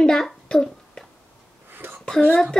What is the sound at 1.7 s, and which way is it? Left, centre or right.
Whispering, right.